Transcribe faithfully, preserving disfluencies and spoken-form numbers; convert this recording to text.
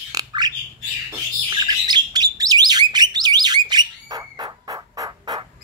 (no speech)